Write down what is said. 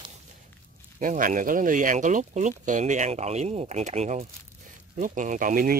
Cái hành này có nó đi ăn, có lúc đi ăn toàn dính cạnh cạnh không, lúc toàn mini.